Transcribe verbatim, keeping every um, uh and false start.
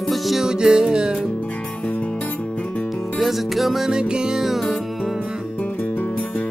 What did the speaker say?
For sure, yeah. There's it coming again.